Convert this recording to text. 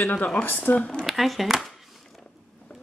Bijna de achtste. Echt, hè?